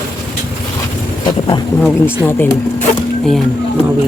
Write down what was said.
Ito pa, mga wings natin. Ayan, mga wings.